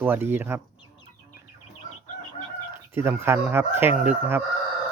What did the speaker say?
ตัวดีนะครับ ที่สำคัญนะครับ แข้งลึกนะครับ